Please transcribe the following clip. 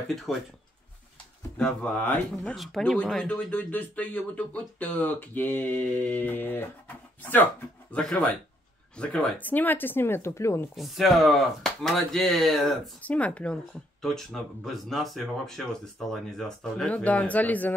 Підходь. Давай. Бачиш, понимаю. Давай, давай, давай, давай, достаем. Вот так, вот так. Е. Все, закрывай. Закрывай. Снимай ты, сними эту пленку. Все, молодец. Снимай пленку. Точно, без нас его вообще возле стола нельзя оставлять. Ну да, он залізе.